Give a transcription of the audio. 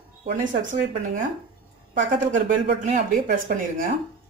உடனே சப்ஸ்கிரைப் பண்ணுங்கள். பக்கத்தில் இருக்கிற பெல் பட்டனையும் அப்படியே ப்ரெஸ் பண்ணிடுங்க.